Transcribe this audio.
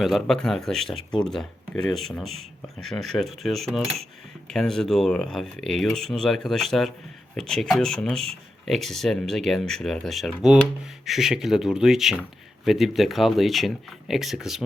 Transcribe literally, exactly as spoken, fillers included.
Bakın arkadaşlar, burada görüyorsunuz. Bakın şunu şöyle tutuyorsunuz. Kendinize doğru hafif eğiyorsunuz arkadaşlar. Ve çekiyorsunuz. Eksisi elimize gelmiş oluyor arkadaşlar. Bu şu şekilde durduğu için ve dipte kaldığı için eksi kısmı.